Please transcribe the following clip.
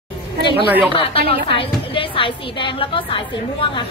ท่านนายกครับ ตลอดสายในสายสีแดงแล้วก็สายสีม่วงอะ